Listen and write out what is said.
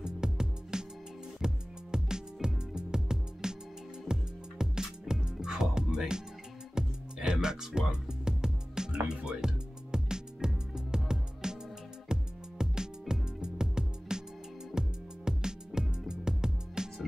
Oh mate, Air Max 1 Blue Void. So